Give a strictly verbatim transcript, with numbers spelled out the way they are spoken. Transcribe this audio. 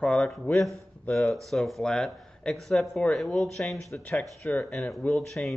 Product with the SoFlat, except for it will change the texture and it will change.